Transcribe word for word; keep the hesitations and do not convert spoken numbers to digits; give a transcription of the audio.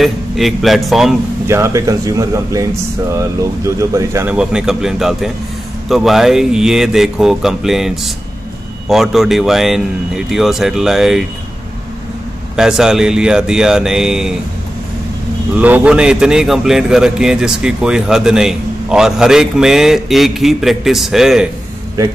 एक प्लेटफॉर्म जहाँ पे कंज्यूमर कंप्लेंट्स, लोग जो जो परेशान हैं वो अपने कंप्लेंट डालते हैं। तो भाई ये देखो complaints, auto divine, Etios satellite, पैसा ले लिया दिया नहीं। लोगों ने इतनी कंप्लेंट कर रखी है जिसकी कोई हद नहीं, और हर एक में एक ही प्रैक्टिस है।